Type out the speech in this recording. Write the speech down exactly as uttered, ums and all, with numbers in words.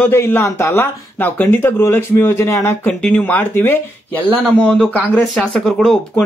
ಇಲ್ಲ ಅಂತ ಅಲ್ಲ, ನಾವು ಖಂಡಿತ ಗೃಹಲಕ್ಷ್ಮಿ ಯೋಜನೆ ಹಣ ಕಂಟಿನ್ಯೂ ಮಾಡ್ತೀವಿ. ಎಲ್ಲ ನಮ್ಮ ಒಂದು ಕಾಂಗ್ರೆಸ್ ಶಾಸಕರು ಕೂಡ ಒಪ್ಕೊಂಡು.